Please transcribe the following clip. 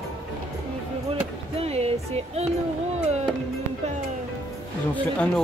Putain, et c'est 1 euro, même pas. Ils ont fait 1,50 euro.